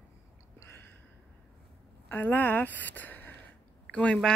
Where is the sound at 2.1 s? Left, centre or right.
Left.